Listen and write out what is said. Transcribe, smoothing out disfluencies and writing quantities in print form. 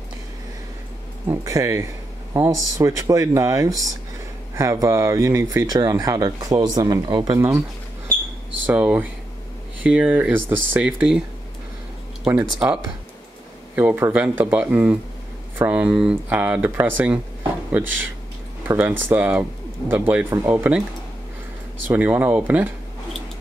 Okay, all Switchblade knives have a unique feature on how to close them and open them. So here is the safety. When it's up, it will prevent the button from depressing, which prevents the blade from opening. So when you want to open it,